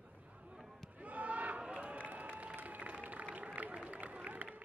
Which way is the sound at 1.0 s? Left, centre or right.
Right.